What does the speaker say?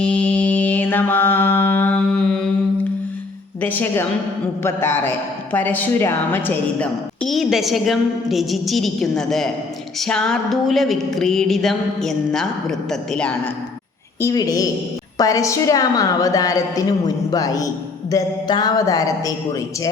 നമഃ. ദശകം 36 പരശുരാമചരിതം. ഈ ദശകം രചിച്ചിരിക്കുന്നത് ശാർദൂല വിക്രീഡിതം എന്ന വൃത്തത്തിലാണ്. ഇവിടെ പരശുരാമാവതാരത്തിനു മുൻപായി ദത്താവതാരത്തെക്കുറിച്ച്.